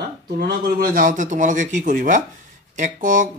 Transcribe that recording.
তুলনা কৰিবলৈ যাওঁতে তোমালোকে কি কৰিবা? একক।